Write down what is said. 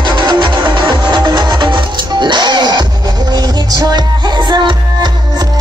मैंने तेरे लिए छोड़ा है ज़माना।